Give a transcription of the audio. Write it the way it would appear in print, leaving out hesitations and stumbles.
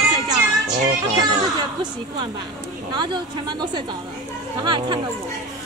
睡觉了。他可能就觉得不习惯吧，然后就全班都睡着了，然后还看着我。